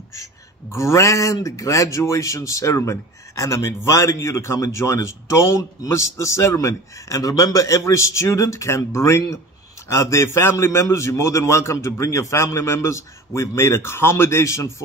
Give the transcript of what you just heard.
grand graduation ceremony. And I'm inviting you to come and join us. Don't miss the ceremony. And remember, every student can bring their family members. You're more than welcome to bring your family members. We've made accommodation for